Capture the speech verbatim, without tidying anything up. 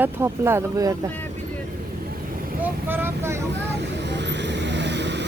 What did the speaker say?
Topiladi bu yerda. Yok, param da yok.